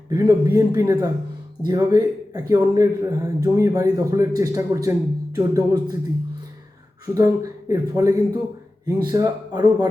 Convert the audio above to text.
বিভিন্ন বিএনপি নেতা যেভাবে একে অন্যের জমি বাড়ি দখলের চেষ্টা করছেন, জোর জবরদস্তি, সুতরাং এর ফলে কিন্তু হিংসা আরও।